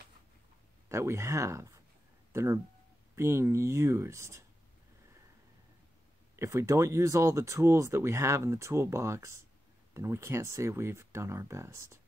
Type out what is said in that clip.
that we have that are being used. If we don't use all the tools that we have in the toolbox, then we can't say we've done our best.